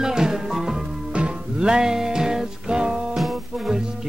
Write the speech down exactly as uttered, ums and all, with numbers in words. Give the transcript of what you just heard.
Last call for whiskey.